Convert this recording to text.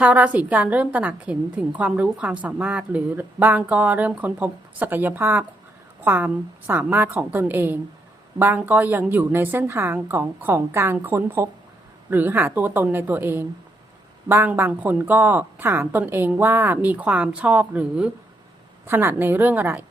ชาวราศีกันย์เริ่มตระหนักเห็นถึงความรู้ความสามารถหรือบ้างก็เริ่มค้นพบศักยภาพความสามารถของตนเอง บางก็ยังอยู่ในเส้นทางของการค้นพบ หรือหาตัวตนในตัวเอง บางคนก็ถามตนเองว่ามีความชอบหรือ ถนัดในเรื่องอะไร